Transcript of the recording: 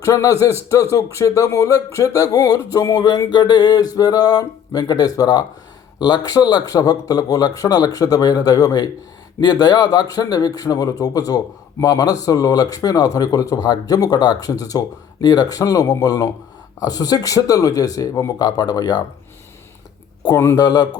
లక్షణ శిష్ట సుక్షితము లక్షిత గూర్చుము వెంకటేశ్వర. వెంకటేశ్వర, లక్ష లక్ష భక్తులకు లక్షణ లక్షితమైన దైవమై నీ దయా దాక్షిణ్య వీక్షణములు చూపుచు మా మనస్సుల్లో లక్ష్మీనాథుని కొలుచు భాగ్యము కటాక్షించుచు నీ రక్షణలో మమ్మల్ని సుశిక్షితులను చేసి మమ్ము కాపాడవయ్యా. కొండల.